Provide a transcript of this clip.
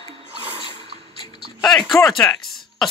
Hey, Cortex!